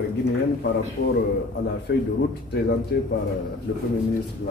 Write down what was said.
Guinéenne par rapport à la feuille de route présentée par le Premier ministre.